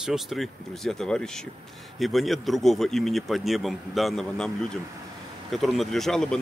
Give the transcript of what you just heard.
Сестры, друзья, товарищи, ибо нет другого имени под небом, данного нам людям, которым надлежало бы.